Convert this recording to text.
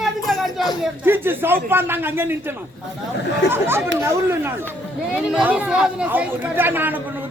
Teacher சவுப்பா இருந்தாங்க, அங்கே நின்னுட்டேன் நான். அப்புறம் நவுலு நான். சோதனை. அவங்க ரிட்டர்ன் ஆன.